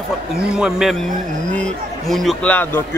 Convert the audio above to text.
Fòt ni mwen menm, ni moun yo k la, donk.